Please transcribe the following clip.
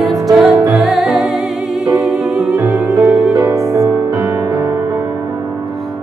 Gift of grace.